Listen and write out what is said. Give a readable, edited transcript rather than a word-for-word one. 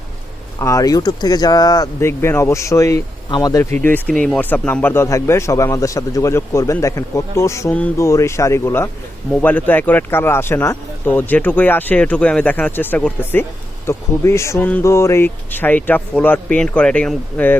আর YouTube থেকে যারা দেখবেন অবশ্যই আমাদের ভিডিও স্ক্রিনে এই হোয়াটসঅ্যাপ নাম্বার দেওয়া থাকবে, সবাই আমাদের সাথে যোগাযোগ করবেন। দেখেন কত সুন্দর এই শাড়িগুলা, মোবাইলে তো অ্যাকুরেট কালার আসে না, তো যেটুকুই আসে এটুকুই আমি দেখানোর চেষ্টা করতেছি। তো খুবই সুন্দর এই শাড়িটা ফ্লোয়ার পেন্ট করা, এটা।